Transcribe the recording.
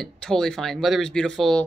Totally fine. Weather was beautiful.